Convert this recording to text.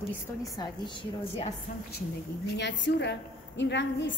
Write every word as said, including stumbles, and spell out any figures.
Гулистони Саъдии Шерозӣ аз санг чиндагӣ, миниатюра, ин ранг нест.